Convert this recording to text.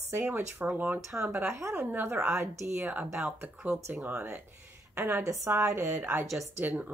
Sandwich for a long time, but I had another idea about the quilting on it, and I decided I just didn't